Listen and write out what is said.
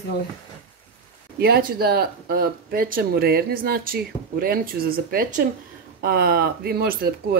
Ja ću da pečem u rerni, znači u rerni ću da zapečem, a vi možete da kuvate.